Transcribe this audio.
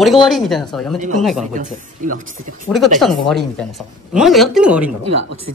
俺が悪いみたいなさ、やめてくんないかな、こいつ。今落ち着いてます。俺が来たのが悪いみたいなさ。お前がやってんのが悪いんだろ。今落ち着いて。